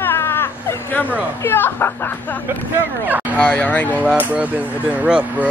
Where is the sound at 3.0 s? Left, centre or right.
Right.